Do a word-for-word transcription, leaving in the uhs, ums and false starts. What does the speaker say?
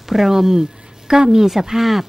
พรหมก็มีสภาพ